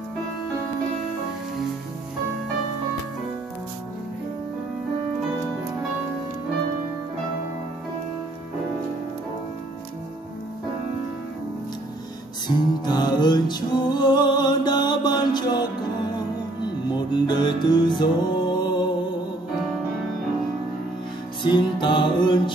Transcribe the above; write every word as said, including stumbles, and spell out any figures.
Xin tạ ơn Chúa đã ban cho con một đời tự do. Xin tạ ơn.